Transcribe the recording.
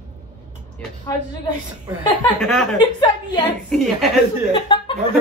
Yes. How did you guys? You said yes. Yes.